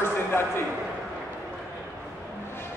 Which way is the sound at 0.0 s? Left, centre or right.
Left.